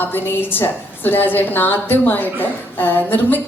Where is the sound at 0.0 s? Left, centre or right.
Left.